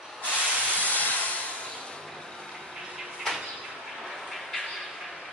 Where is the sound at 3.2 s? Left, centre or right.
Centre.